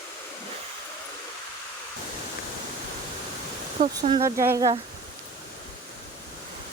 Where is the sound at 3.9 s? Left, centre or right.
Centre.